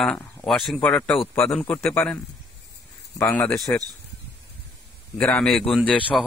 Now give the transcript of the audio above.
Washing পাউডারটা উৎপাদন করতে পারেন। বাংলাদেশের গ্রামে গঞ্জে শহর।